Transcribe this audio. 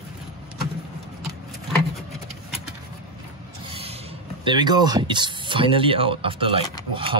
There we go, it's finally out after like how